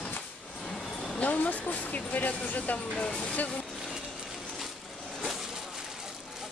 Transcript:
Новомосковские, говорят, уже там целую.